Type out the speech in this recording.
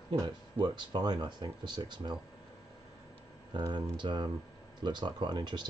You know, it works fine, I think, for 6mm, and looks like quite an interesting